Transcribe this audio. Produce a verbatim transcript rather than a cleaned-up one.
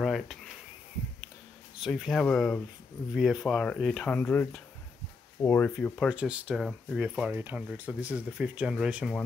Right, so if you have a V F R eight hundred, or if you purchased a V F R eight hundred, so this is the fifth generation one.